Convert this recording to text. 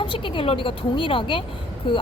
30개 갤러리가 동일하게 그